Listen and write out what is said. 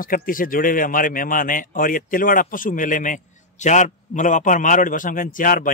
संस्कृति से जुड़े हुए हमारे मेहमान हैं और ये तिलवाड़ा पशु मेले में चार, मतलब अपन मारवाड़ी भाषा में चार।